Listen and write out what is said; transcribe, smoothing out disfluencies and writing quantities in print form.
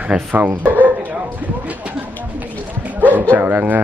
Hải Phòng. Phong trào đang.